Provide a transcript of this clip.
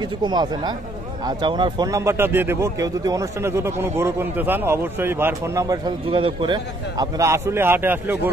কিছু কম আছে না? আচ্ছা, ওনার ফোন নাম্বারটা দিয়ে দেবো, কেউ যদি অনুষ্ঠানের জন্য কোনো গরু কিনতে চান অবশ্যই ভাইয়ের ফোন নাম্বারের সাথে যোগাযোগ করে আপনারা আসলে হাটে আসলেও গরু।